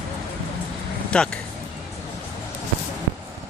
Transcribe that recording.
Tak.